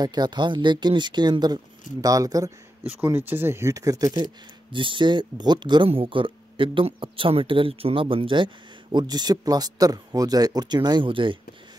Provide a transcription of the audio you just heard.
क्या था, लेकिन इसके अंदर डालकर इसको नीचे से हीट करते थे, जिससे बहुत गर्म होकर एकदम अच्छा मटेरियल चूना बन जाए और जिससे प्लास्टर हो जाए और चिनाई हो जाए।